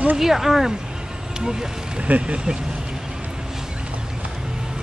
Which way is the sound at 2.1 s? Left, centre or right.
Right.